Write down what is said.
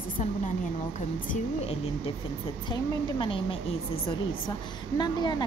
Sanibonani and welcome to Alien Diff Entertainment. My name is Zoliswa. Naliyana.